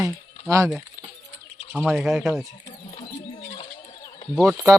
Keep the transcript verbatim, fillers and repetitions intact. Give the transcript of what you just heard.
हा द्या आम्हाला काय करायचं बोट का.